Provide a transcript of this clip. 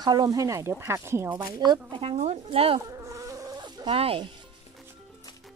เข้าร่มให้หน่อยเดี๋ยวผักเหี่ยวไปอึ๊บไปทางนู้นเร็ว ไป